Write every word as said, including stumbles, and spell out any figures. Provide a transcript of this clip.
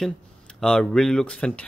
Uh, really looks fantastic.